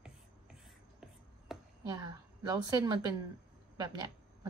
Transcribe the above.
เนี่ยค่ะแล้วเส้นมันเป็นแบบเนี้ย